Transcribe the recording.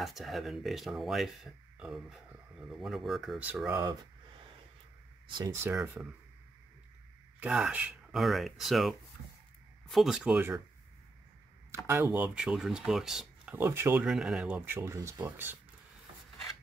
To Heaven, based on the life of the wonder worker of Sarov, Saint Seraphim. Gosh, all right, so full disclosure, I love children's books. I love children and I love children's books.